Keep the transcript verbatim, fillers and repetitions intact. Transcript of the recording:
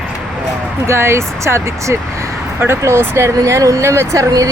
Guys, ചതിച്ച്. അവിടെ closed ആയിരുന്നു. ഞാൻ ഉന്നം വെച്ചിറങ്ങിയത്.